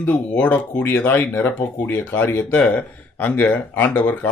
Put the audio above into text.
ஓடக்கூடியதாய் நிரப்பக்கூடிய காரியத்தை அங்க ஆண்டவர்.